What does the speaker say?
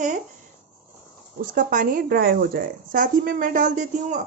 उसका पानी ड्राई हो जाए। साथ ही में मैं डाल देती हूँ।